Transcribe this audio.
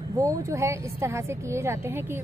वो जो है इस तरह से किए जाते हैं कि।